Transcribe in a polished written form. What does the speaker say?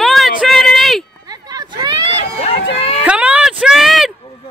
On, Trinity! Come on, Trin!